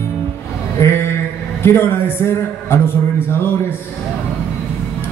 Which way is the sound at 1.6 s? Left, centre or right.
Left.